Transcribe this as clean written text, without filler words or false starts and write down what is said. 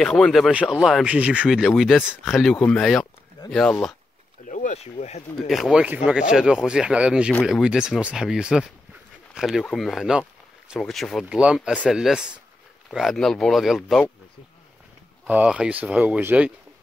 اخوان دابا ان شاء الله غنمشي نجيب شوية د العويدات، خليكم معايا يلا. العواشي واحد. الاخوان كيف ما كتشاهدوا اخوتي، حنا غادي نجيبوا العويدات أنا وصاحبي يوسف، خليكم معنا. نتوما كتشوفوا الظلام اسلس، عندنا البوله ديال الضوء. ها أخي يوسف ها هو جاي.